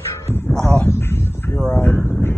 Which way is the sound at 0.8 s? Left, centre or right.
Left.